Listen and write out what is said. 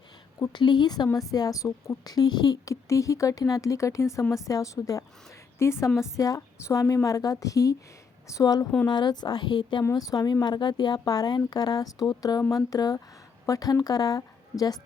कुठलीही समस्या असो, कुठलीही कितीही कठीणातली कठीण समस्या असू द्या, ती समस्या स्वामी मार्गात ही सॉल्व्ह होणारच आहे. त्यामुळे स्वामी मार्गात या, पारायण करा, स्तोत्र मंत्र पठण करा. जास्त.